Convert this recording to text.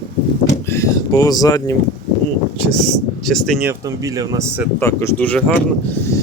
По заднім, ну, частині автомобіля у нас все також дуже гарно.